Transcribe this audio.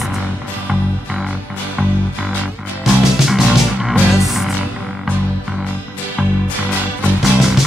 West.